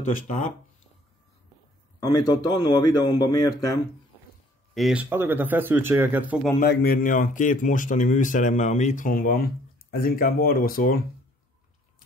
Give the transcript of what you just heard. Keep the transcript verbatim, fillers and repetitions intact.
Ötös táp, amit ott annó a videómban mértem, és azokat a feszültségeket fogom megmérni a két mostani műszeremmel, ami itthon van. Ez inkább arról szól,